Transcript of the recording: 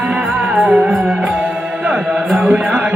चला जाऊया.